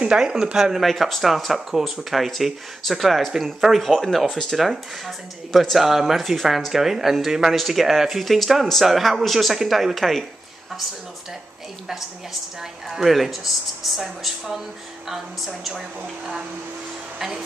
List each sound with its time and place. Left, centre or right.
0.0 s speech: centre
0.8 s speech: centre
4.6 s speech: centre
12.9 s speech: centre